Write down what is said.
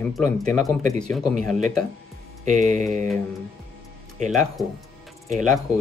Ejemplo, en tema competición con mis atletas, el ajo.